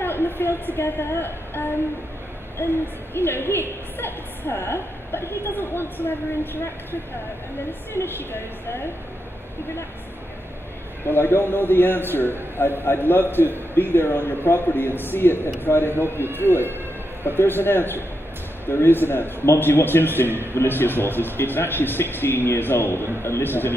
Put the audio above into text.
Out in the field together, and you know, he accepts her, but he doesn't want to ever interact with her. And then as soon as she goes, though, he relaxes again. Well, I don't know the answer. I'd love to be there on your property and see it and try to help you through it. But there's an answer. There is an answer. Monty, what's interesting with Lycia's horse is it's actually 16 years old, and Lycia's only